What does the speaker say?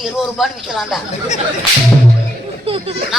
20 ரூபான்னு விற்கலாம்டா.